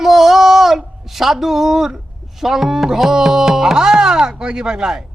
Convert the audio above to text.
মন সাধুর সঙ্গ। কয় কি পাগলায়?